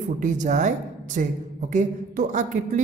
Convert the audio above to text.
ફૂટી જાય છે. ઓકે, તો આ કેટલી